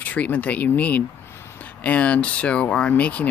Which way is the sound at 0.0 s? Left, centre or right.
Left.